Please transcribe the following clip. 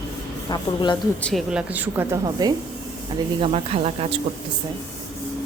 কাপড়গুলো ধুচ্ছি, এগুলাকে শুকাতে হবে। আর এদিকে আমার খালা কাজ করতেছে।